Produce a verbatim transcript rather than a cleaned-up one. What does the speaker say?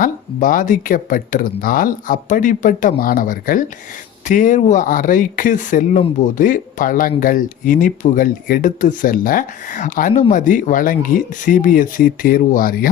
பாதிக்கப்பட்டிருந்தால் அப்படிப்பட்ட மாணவர்கள் தேர்வு அறைக்கு செல்லும்போது பழங்கள், இனிப்புகள் எடுத்து செல்ல அனுமதி வழங்கி சிபிஎஸ்இ தேர்வு வாரியம்.